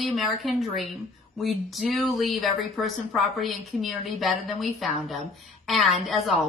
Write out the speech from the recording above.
The American dream. We do leave every person, property, and community better than we found them. And as always,